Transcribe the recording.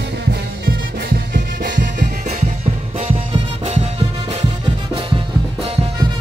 (no speech)